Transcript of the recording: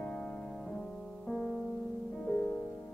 (no speech)